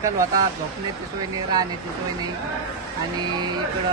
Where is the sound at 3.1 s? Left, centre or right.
Centre.